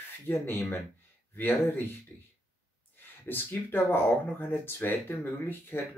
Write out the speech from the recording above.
4 nehmen, wäre richtig. Es gibt aber auch noch eine zweite Möglichkeit.